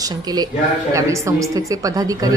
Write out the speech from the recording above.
केले. यावेळी संस्थेचे पदाधिकारी.